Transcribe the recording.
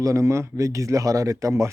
Kullanımı ve gizli hararetten bahsediyorum.